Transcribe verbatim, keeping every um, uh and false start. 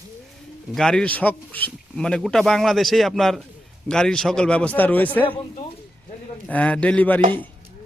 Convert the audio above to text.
গাড়ির সব, মানে গোটা বাংলাদেশেই আপনার গাড়ির সকল ব্যবস্থা রয়েছে, ডেলিভারি।